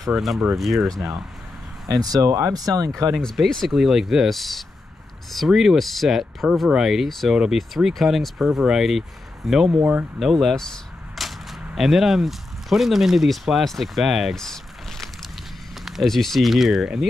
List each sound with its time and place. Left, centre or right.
0.1 s speech: centre
0.9 s speech: right
3.2 s speech: centre